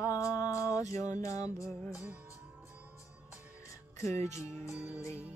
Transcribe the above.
Calls your number, could you leave?